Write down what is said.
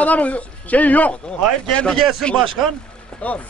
Adamın şeyi yok. Hayır, kendi gelsin başkan. Tamam.